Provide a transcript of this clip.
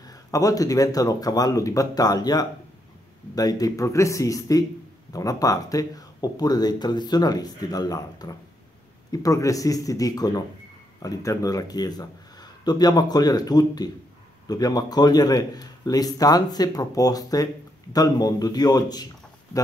A volte diventano cavallo di battaglia dei progressisti da una parte oppure dai tradizionalisti dall'altra. I progressisti dicono all'interno della Chiesa: dobbiamo accogliere tutti, dobbiamo accogliere le istanze proposte dal mondo di oggi,